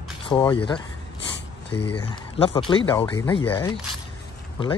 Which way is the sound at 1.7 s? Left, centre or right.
Left.